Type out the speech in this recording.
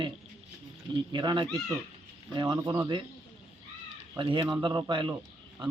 ఈ కిరాణా కిట్టు మేము అనుకున్నది 1500 రూపాయలు.